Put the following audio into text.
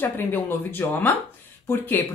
De aprender um novo idioma. Por quê?